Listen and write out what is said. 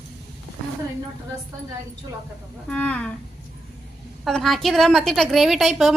ಅಂದ್ರೆ ಇನ್ನೊಟ್ಟು ರಸ್ದಂಗೆ ಆಗಿ ಚಲೋ ಆಕತ್ತದ. ಹಾಂ, ಅದನ್ನ ಹಾಕಿದ್ರೆ ಮತ್ತಿಟ್ಟ ಗ್ರೇವಿ ಟೈಪ್.